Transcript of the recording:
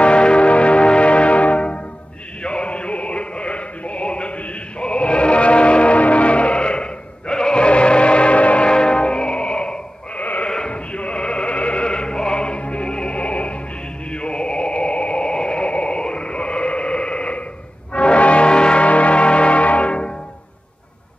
Io ognor testimone di salute dell'alma e pietà al suo Signore.